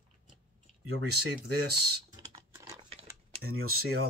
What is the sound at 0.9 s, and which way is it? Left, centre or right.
Speech, right.